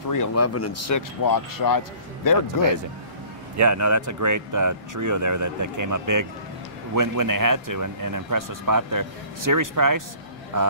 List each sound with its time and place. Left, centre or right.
0.1 s speech: left
3.5 s speech: right